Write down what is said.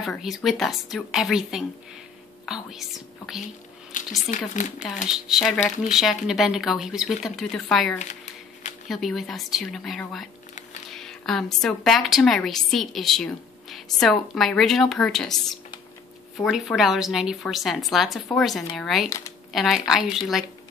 He's with us through everything. Always, okay? Just think of Shadrach, Meshach, and Abednego. He was with them through the fire. He'll be with us too, no matter what. So back to my receipt issue. So my original purchase, $44.94. Lots of fours in there, right? And I usually like